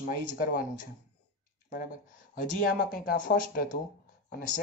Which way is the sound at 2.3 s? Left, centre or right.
Left.